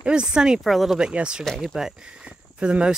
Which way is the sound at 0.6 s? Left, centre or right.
Centre.